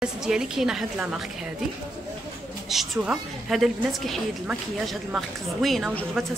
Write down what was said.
ديالي كاينه هاد la marque هادي، شفتوها؟ هذا البنات كيحيد المكياج. هاد ال marque زوينة وجربتها.